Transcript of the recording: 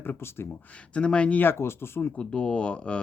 Неприпустимо. Це не має ніякого стосунку до.